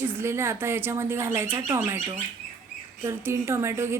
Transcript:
शिजलेले आता याच्यामध्ये घालायचा टोमॅटो. तर 3 टोमॅटो घेतले.